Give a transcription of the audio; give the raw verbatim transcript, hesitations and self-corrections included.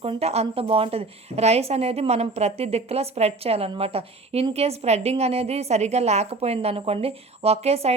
అంత బాగుంటుంది. రైస్ అనేది మనం ప్రతి దిక్కులా స్ప్రెడ్ చేయాలన్నమాట. In case spreading అనేది సరిగ్గా లేకపోయింది అనుకోండి, ఒకే సైడ్.